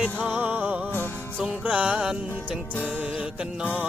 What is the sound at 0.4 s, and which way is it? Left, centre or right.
Music, right.